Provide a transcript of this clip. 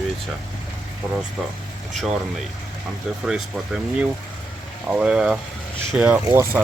Дивіться, просто чорний антифриз потемнів, але ще осад.